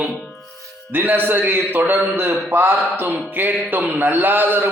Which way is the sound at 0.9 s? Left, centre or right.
Right.